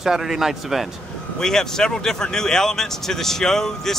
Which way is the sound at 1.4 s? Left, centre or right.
Centre.